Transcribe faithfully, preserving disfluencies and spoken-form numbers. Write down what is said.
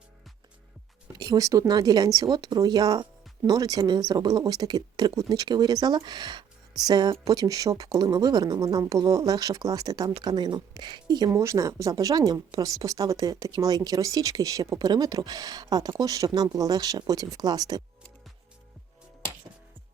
І ось тут на ділянці отвору я ножицями зробила ось такі трикутнички, вирізала. Це потім, щоб коли ми вивернемо, нам було легше вкласти там тканину. І можна за бажанням поставити такі маленькі розсічки ще по периметру, а також, щоб нам було легше потім вкласти.